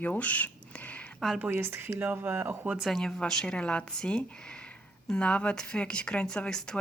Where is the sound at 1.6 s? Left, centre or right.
Right.